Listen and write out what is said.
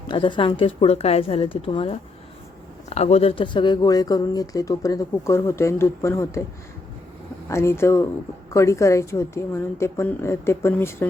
आता सांगतेच पुढं काय झालं ते तुम्हाला. अगोदर तर सगळे गोळे करून घेतले, तोपर्यंत कुकर होतो आणि दूध पण होते आणि इथं कढी करायची होती म्हणून ते पण मिश्रण.